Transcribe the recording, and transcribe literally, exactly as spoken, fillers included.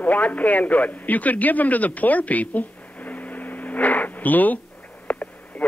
Want canned goods. You could give them to the poor people. Lou?